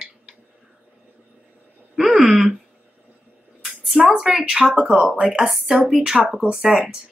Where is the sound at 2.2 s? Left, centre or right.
Centre.